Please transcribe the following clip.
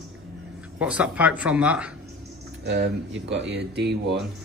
What's that pipe from that? You've got your D1.